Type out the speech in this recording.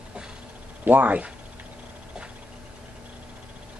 Why?